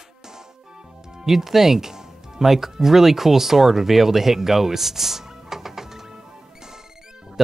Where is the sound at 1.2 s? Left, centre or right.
Centre.